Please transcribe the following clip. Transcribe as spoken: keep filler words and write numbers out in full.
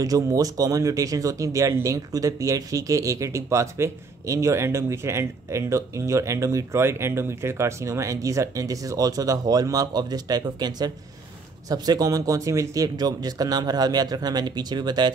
जो most common mutations होती हैं, they are linked to the P I three K A K T pathway in your endometrial and endo in your endometrioid endometrial carcinoma, and these are and this is also the hallmark of this type of cancer. सबसे common कौन सी मिलती है, जो जिसका नाम हर हाल में याद रखना, मैंने पीछे भी बताया।